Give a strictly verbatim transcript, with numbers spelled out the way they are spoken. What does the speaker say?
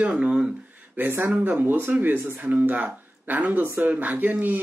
는 왜 사는가, 무엇을 위해서 사는가 라는 것을 막연히.